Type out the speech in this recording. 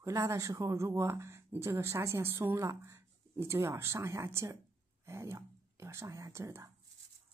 回拉的时候，如果你这个纱线松了，你就要上下劲儿，哎，要上下劲儿的。